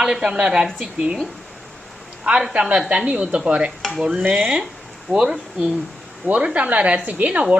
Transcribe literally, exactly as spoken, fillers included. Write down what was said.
நாலு டம்ளர் அரிசிக்கு ஆறு டம்ளர் தண்ணி ஊற்ற போகிறேன். ஒன்று ஒரு ஒரு டம்ளர் அரிசிக்கு நான்.